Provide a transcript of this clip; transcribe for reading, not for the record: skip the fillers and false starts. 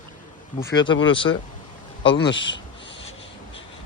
Bu fiyata burası alınır.